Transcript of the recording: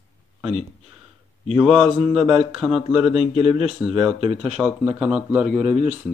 Hani yuva ağzında belki kanatlara denk gelebilirsiniz veyahut da bir taş altında kanatlar görebilirsiniz.